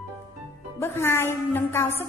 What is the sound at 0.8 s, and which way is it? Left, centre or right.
A woman's voice, centre.